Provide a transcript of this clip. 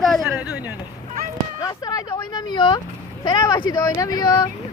Galatasaray'da oynuyordu. Galatasaray'da oynamıyor. Fenerbahçe'de oynamıyor.